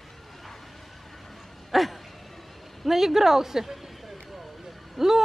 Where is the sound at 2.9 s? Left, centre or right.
Centre.